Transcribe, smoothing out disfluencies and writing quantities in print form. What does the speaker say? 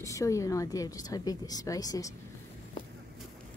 To show you an idea of just how big this space is.